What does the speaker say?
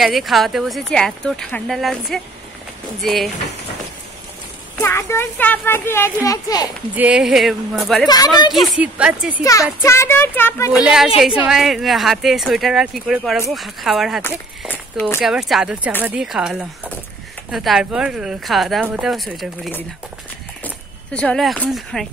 আজকে খাওয়াতে বসেছি, এত ঠান্ডা লাগছে যে চাদর চাপা দিয়ে দিয়েছে, যে বলে কি শীত পাচ্ছে শীত পাচ্ছে বলে, আর সেই সময় হাতে সোয়েটার আর কি করে পরাবো খাওয়ার হাতে, তো ওকে আবার চাদর চাপা দিয়ে খাওয়ালাম। তো তারপর খাওয়া দাওয়া হতে আবার সোয়েটার পরিয়ে দিলাম। তো চলো এখন।